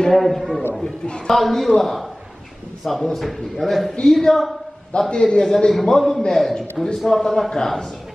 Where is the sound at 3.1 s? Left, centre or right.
Centre.